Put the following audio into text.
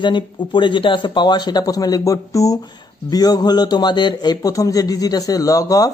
জানি উপরে যেটা আছে পাওয়ার সেটা প্রথমে লিখবো 2 বিয়োগ হলো তোমাদের এই প্রথম যে ডিজিট আছে লগ।